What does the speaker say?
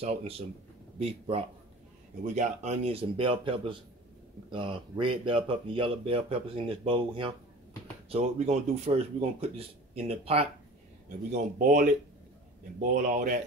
Salt and some beef broth. And we got onions and bell peppers, red bell pepper and yellow bell peppers in this bowl here. So what we're gonna do first, we're gonna put this in the pot and we're gonna boil it and boil all that.